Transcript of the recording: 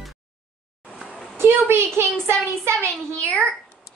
QB King 77 here.